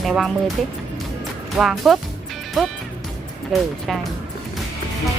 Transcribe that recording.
ไหนวางมือสิ วางปุ๊บปุ๊บ เออ ใช่